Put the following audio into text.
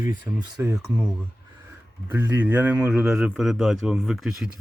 Дивіться, ну все як нове. Блін, я не можу навіть передати вам, виключити.